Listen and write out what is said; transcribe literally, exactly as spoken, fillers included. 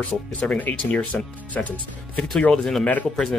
Is serving an eighteen-year sen- sentence. The fifty-two-year-old is in a medical prison.